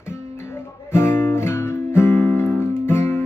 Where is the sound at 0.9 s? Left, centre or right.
Left.